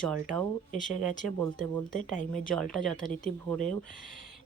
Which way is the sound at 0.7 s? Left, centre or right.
Left.